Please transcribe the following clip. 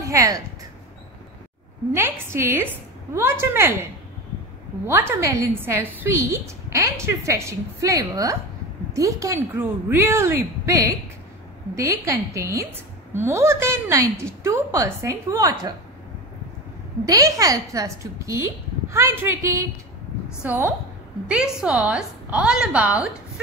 Health. Next is watermelon. Watermelons have sweet and refreshing flavor. They can grow really big. They contain more than 92% water. They help us to keep hydrated. So, this was all about.